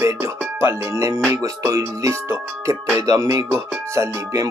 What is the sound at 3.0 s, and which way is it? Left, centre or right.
Music, right.